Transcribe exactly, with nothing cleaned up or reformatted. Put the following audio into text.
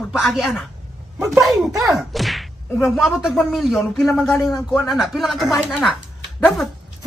Magpaagi ana. Magbahin ta. Ug moabot tag one million, ug pila man galing ang kuan ana, pila ang tubahin ana. Dapat.